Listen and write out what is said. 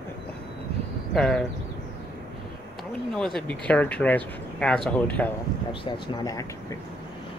I wouldn't know if it'd be characterized as a hotel. Perhaps that's not accurate.